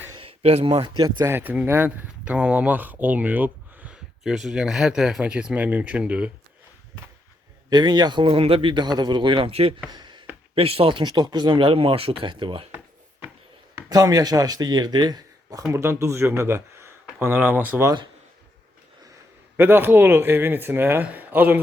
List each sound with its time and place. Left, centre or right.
0.9 s speech: right
1.3 s speech: right
4.2 s speech: centre
7.7 s speech: right
9.9 s a sound: right
10.8 s speech: right
11.1 s speech: right
12.7 s a sound: right
13.9 s speech: right
15.7 s speech: right
19.5 s speech: right